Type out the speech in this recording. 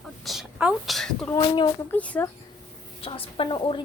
Ouch! Ouch! Tulungan niyo ako, guys, ha. Tsaka panoorin.